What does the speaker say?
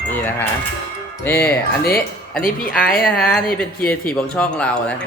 นี่นะคะ นี่อันนี้พี่ไอซ์นะฮะ นี่เป็นครีเอทีฟของช่องเรานะ